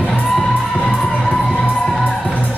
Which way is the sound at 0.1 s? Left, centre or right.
Centre.